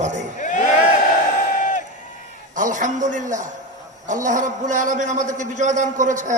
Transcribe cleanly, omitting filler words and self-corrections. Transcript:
আলহামদুলিল্লাহ, আল্লাহ রাব্বুল আলামিন আমাদেরকে বিজয় দান করেছেন।